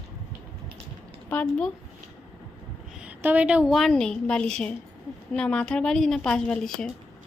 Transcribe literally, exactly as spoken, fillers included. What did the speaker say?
পাতবো। তবে এটা ওয়ান নেই বালিশে, না মাথার বালিশ না পাশ বালিশে।